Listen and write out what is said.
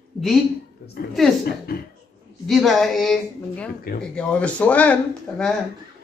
دي تسأل. دي بقى إيه؟ بنجاوب. جواب السؤال. تمام.